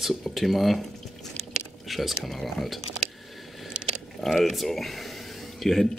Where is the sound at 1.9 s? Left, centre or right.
Centre.